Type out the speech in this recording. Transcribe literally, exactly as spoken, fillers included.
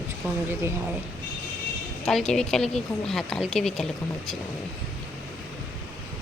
ঘুম যদি হয়। কালকে বিকালে কি ঘুম? হ্যাঁ, কালকে বিকালে ঘুমাচ্ছিলাম আমি।